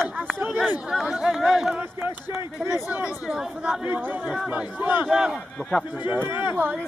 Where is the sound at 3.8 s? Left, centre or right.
Right.